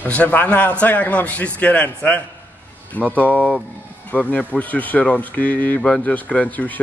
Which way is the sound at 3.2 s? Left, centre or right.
Centre.